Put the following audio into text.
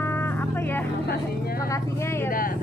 Apa ya? Lokasinya ya.